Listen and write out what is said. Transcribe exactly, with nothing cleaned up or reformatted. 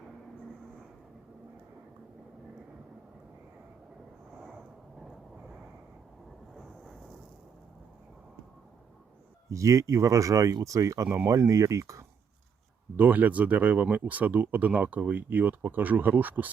Є і врожай у цей аномальний рік. Догляд за деревами у саду однаковий, і от покажу грушку.